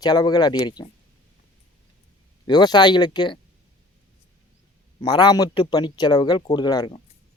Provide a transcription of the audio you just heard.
செலவுகள் அதிகரிக்கும். விவசாயிகளுக்கு மராமத்து பணி செலவுகள் கூடுதலாக இருக்கும்.